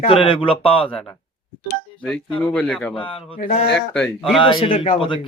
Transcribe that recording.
ভিতরের এগুলো পাওয়া যায় না। এই কি মোবাইলের কাভার? এটা একটাই। ভিভো সেটের কাভার।